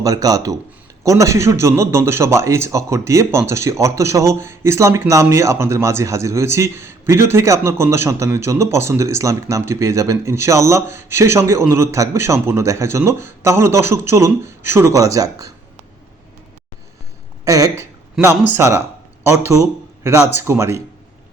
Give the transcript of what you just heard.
বারকাতু। কন্যা শিশুর জন্য দন্তস বা এইচ অক্ষর দিয়ে 50টি অর্থসহ ইসলামিক নাম নিয়ে আপনাদের মাঝে হাজির হয়েছি। ভিডিও থেকে আপনার কন্যা সন্তানের জন্য পছন্দের ইসলামিক নামটি পেয়ে যাবেন ইনশাআল্লাহ। সেই সঙ্গে অনুরোধ থাকবে সম্পূর্ণ দেখার জন্য। তাহলে দর্শক, চলুন শুরু করা যাক। ১. নাম সারা, অর্থ রাজকুমারী।